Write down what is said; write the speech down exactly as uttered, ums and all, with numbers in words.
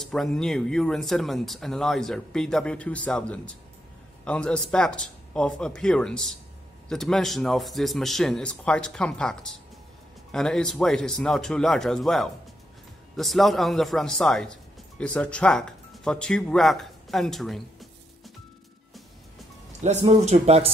Brand new urine sediment analyzer B W two thousand. On the aspect of appearance, the dimension of this machine is quite compact, and its weight is not too large as well. The slot on the front side is a track for tube rack entering. Let's move to back.